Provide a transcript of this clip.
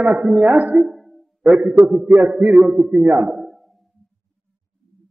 Να θυμιάσει επί το θυσιαστήριον του θυμιάματος.